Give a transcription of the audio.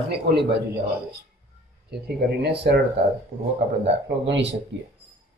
ઓલી બાજુ જવા દેશે, જેથી કરીને સરળતાપૂર્વક આપણે દાખલો ગણી શકીએ.